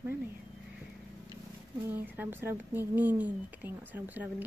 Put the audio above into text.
Mana ya? Nih serabut-serabutnya ini nih, kita tengok serabut-serabut.